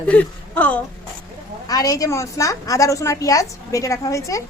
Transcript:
ও আর এই যে মশলা, আদা রসুন আর পেঁয়াজ বেটে রাখা হয়েছে।